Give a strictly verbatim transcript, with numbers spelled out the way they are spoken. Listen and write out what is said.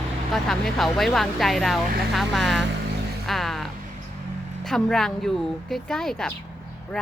ก็ทำให้เขาไว้วางใจเรานะคะมา ทำรังอยู่ใกล้ๆกับ